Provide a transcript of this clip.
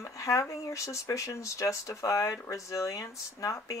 Having your suspicions justified, resilience, not being